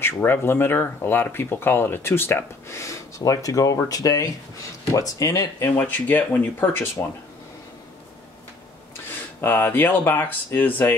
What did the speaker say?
Revlimiter. A lot of people call it a two-step. So I'd like to go over today what's in it and what you get when you purchase one. The yellow box is a